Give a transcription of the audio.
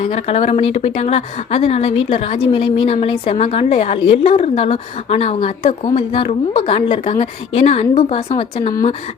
பயங்கர கலவரம் பண்ணிட்டு போயிட்டாங்களா. அதனால வீட்டில் ராஜி மேலே மீனா மேலே செம காண்டில் எல்லாரும் இருந்தாலும், ஆனால் அவங்க அத்தை கோமதி தான் ரொம்ப காண்டில் இருக்காங்க. ஏன்னா அன்பு பாசம் வச்ச நம்ம.